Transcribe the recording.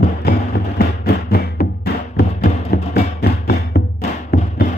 (no speech)